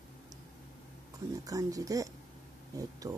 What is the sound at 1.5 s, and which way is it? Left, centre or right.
Speech, centre.